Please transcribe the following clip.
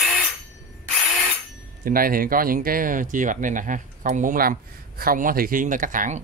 Trên đây thì có những cái chia vạch này nè ha, 045 0 thì khi chúng ta cắt thẳng.